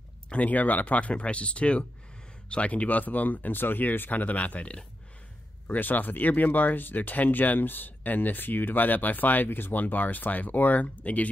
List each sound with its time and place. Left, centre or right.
0.3 s speech: left
5.7 s speech: left